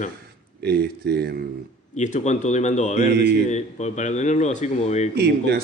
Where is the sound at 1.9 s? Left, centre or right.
Left.